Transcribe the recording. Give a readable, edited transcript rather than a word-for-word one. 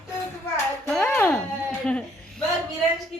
बघ विरांश.